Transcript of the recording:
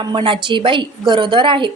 ब्राह्मणाची बाई गरोदर आहे.